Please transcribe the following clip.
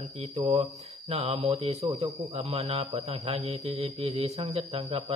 Namo teso ca kho amānā pataṃ jhāyeti. Epi tesaṃ yatthaṃ.